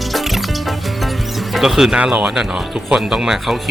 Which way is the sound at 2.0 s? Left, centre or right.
Right.